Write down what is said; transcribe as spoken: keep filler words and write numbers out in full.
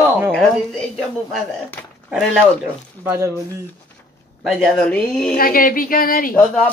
No. Que lo dice hecho para, para el otro. Valladolid. Valladolid. La que le pica la nariz. Todo.